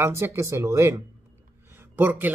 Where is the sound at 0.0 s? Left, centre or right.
Right.